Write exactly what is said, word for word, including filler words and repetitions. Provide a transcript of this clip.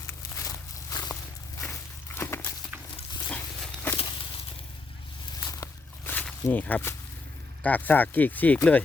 นี่ครับ กากซากกีกซีกเลย